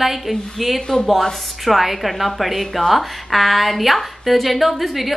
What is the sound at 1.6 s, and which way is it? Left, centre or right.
A woman's voice, centre.